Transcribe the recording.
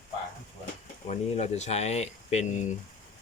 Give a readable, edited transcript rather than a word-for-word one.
ป่าทั้งสวน วันนี้เราจะใช้เป็น